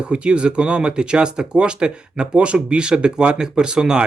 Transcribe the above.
Хотів зекономити час та кошти на пошук більш адекватних персонажів.